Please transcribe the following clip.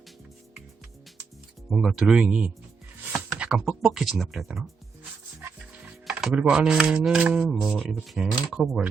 뭔가 드로잉이 약간 뻑뻑해진다 그래야 되나? 그리고 안에는 뭐 이렇게 커버가.